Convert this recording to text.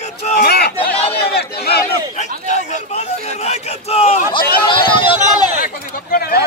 నాయకత్వం.